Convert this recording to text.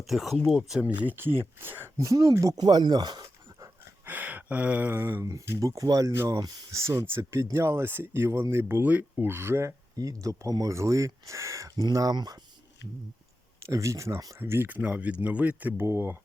Хлопцям, які, ну, буквально сонце піднялося, і вони були уже і допомогли нам вікна відновити, бо.